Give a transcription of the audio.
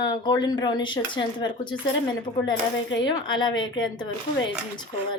Golden brownish వచ్చేంత వరకు, చూసారా మినపగుళ్ళు ఎలా వేగాయో అలా వేగేంత వరకు వేగించుకోవాలి.